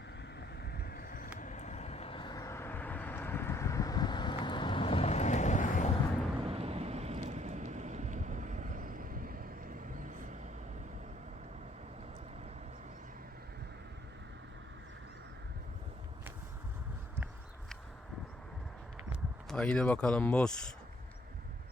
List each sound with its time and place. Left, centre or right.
0.3 s vehicle: left
6.4 s thunder: right
19.5 s speech: centre